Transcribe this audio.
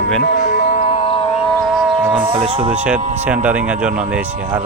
এখন খালি শুধু সেন্টারিং এর জন্য নিয়েছি, আর।